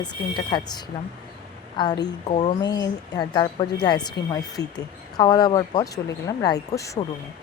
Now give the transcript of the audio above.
আইসক্রিমটা খাচ্ছিলাম। আর এই গরমে তারপর যদি আইসক্রিম হয় ফ্রিতে। খাওয়া দাওয়ার পর চলে গেলাম রাইকোর শোরুমে।